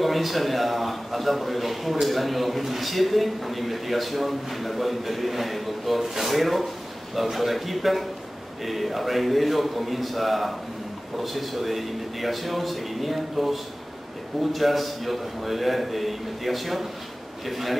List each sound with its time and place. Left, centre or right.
0.0 s a man's voice: centre